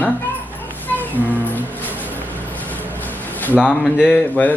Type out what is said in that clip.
ना? लांब म्हणजे बरेच.